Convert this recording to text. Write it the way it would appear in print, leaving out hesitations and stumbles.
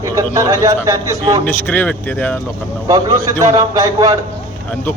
ओरडून ओरडून सांगतो की निष्क्रिय व्यक्ती आहे त्या लोकांना बबलू उमेदवारी देऊ नये. सिद्धाराम गायकवाड. आणि.